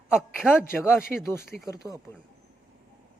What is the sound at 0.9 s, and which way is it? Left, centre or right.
Speech, centre.